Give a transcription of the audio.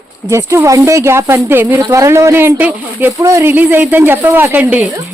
Just one day gap అంతే. మీరు త్వరలోనే అంటే ఎప్పుడో రిలీజ్ అయిద్దని చెప్పవాకండి.